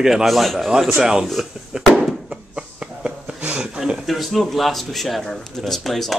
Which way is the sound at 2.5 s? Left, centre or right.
Right.